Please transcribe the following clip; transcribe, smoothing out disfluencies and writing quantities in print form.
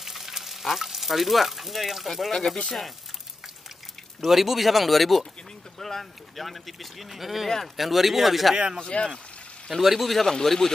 Hah? Kali 2. Enggak, yang tebelan. Kagak bisa. 2000 bisa, Bang, 2000. Ini yang tebelan, jangan yang tipis gini. Yang 2000 nggak bisa. Gedean maksudnya. Yang 2000 bisa, Bang, 2000.